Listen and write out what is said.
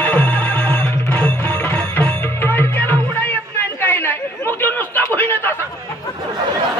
मडक्याला उडा येत नाही, काही नाही. मग तो नुसता भुईनच असा.